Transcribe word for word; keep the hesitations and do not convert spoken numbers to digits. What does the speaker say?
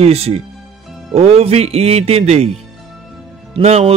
Disse: Ouve e entendei. Não.